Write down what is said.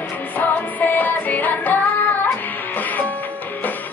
섬세하질 않아.